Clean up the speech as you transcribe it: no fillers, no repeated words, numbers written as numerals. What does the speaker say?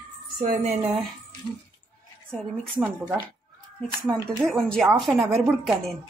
So ನೇನು ಸರಿ mix ಮನ್ಪುಗ. Mix ಮಂತದ್ದು ಒಂಜಿ half an hour ಬುಡ್ಕಂದೇನು.